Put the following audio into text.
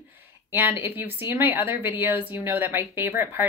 And if you've seen my other videos, you know that my favorite part